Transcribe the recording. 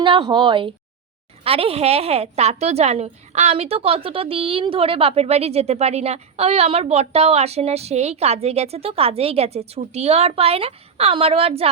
না হয়। আরে হ্যাঁ হ্যাঁ, তা তো জানো, আমি তো কতটা দিন ধরে বাপের বাড়ি যেতে পারি না। ওই আমার বরটাও আসে না, সেই কাজে গেছে তো কাজেই গেছে, ছুটিও আর পায় না, আমারও আর।